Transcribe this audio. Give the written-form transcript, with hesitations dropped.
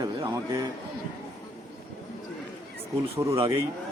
আমাকে স্কুল শুরুর আগেই।